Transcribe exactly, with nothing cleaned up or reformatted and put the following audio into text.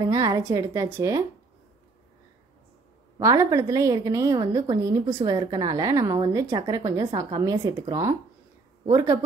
அரைச்சி எடுத்தாச்சு. வாழைப்பழத்தில் ஏற்கனவே வந்து கொஞ்சம் இனிப்பு சுவை இருக்கனால நம்ம வந்து சர்க்கரை கொஞ்சம் ச கம்மியாக சேர்த்துக்கிறோம். ஒரு கப்பு.